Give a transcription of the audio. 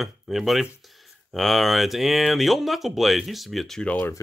Anybody? All right, and the old Knuckleblade. He used to be a $2.50.